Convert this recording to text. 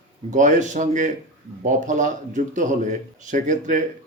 গয়ের সঙ্গে বফলা যুক্ত হলে সেক্ষেত্রে।